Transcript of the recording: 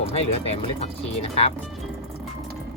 ผมให้เหลือแต่เมล็ดผักชีนะครับ